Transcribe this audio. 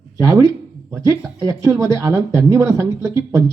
ज्यावेळी बजेट ॲक्च्युअलमध्ये आला आणि त्यांनी मला सांगितलं की.